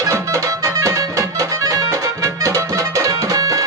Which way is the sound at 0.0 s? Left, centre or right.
Right.